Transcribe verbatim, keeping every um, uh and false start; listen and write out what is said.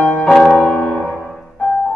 (no speech)